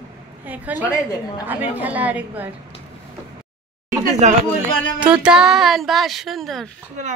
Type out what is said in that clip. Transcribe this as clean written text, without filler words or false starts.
এখন আবির খেলা আরেকবার। তুতান বা সুন্দর।